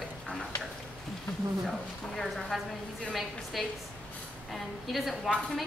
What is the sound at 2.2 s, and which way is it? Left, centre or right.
A woman's voice, centre.